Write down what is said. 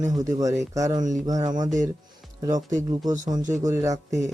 হতে পারে, কারণ লিভার আমাদের রক্তে গ্লুকোজ সঞ্চয় করে রাখতে।